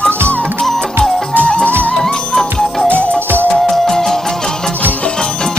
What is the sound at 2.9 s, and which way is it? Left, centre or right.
Music, left.